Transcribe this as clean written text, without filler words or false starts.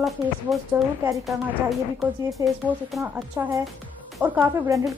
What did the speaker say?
Face wash ज़रूर carry करना चाहिए, because ये फेस वॉश इतना अच्छा है और काफ़ी ब्रांडेड।